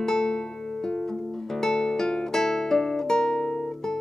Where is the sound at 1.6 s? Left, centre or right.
Centre.